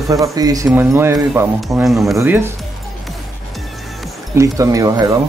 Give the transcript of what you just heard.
Fue rapidísimo el 9, vamos con el número 10. Listo amigos, a ver, vamos.